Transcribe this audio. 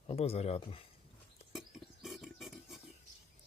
Або зарядну.